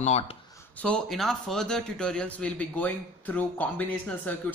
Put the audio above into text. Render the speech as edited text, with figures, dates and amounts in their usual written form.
Not. So in our further tutorials, we'll be going through combinational circuits.